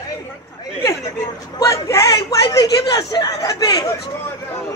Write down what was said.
What? Hey, why you giving us shit out of that bitch?